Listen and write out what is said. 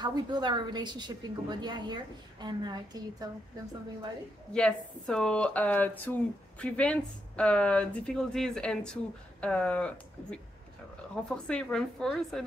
How we build our relationship in Cambodia here, and can you tell them something about it? Yes, so to prevent difficulties and to renforce, I